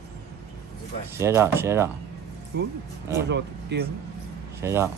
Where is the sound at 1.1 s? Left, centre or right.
Centre.